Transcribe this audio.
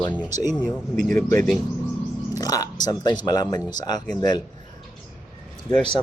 Yung sa inyo, hindi nyo rin pwedeng sometimes malaman yung sa akin dahil there are some